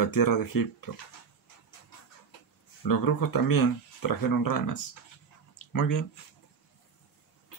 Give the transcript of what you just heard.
La tierra de Egipto. Los brujos también trajeron ranas. Muy bien.